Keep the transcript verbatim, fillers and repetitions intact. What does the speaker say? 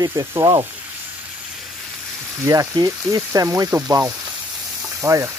Pessoal, e aqui isso é muito bom. Olha.